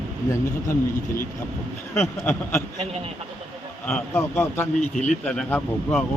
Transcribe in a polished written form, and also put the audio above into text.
อย่างนี้ครับท่านมีอิทธิฤทธิ์ครับผม ยังไงครับ ก็ท่านมีอิทธิฤทธิ์นะครับ ผมก็